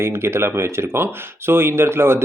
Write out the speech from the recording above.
Main gate எல்லாமே வச்சுருக்கோம். So இந்த இடத்துல வந்து.